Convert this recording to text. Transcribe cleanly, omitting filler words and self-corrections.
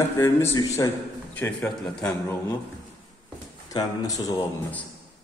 Evimiz yüksək keyfiyyətlə təmir olunub. Təmirinə söz ola bilməz.